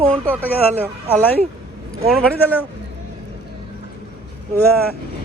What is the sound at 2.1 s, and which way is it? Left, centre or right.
Speech, centre.